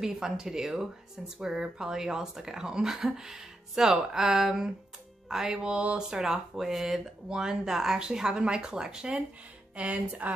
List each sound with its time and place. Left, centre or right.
0.0 s speech: centre
5.7 s speech: right
5.9 s speech: centre
9.8 s speech: right